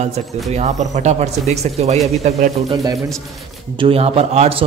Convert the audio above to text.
सकते हो। तो यहाँ पर फटाफट से देख सकते हो भाई अभी तक मेरा टोटल डायमंड्स जो यहाँ पर 800।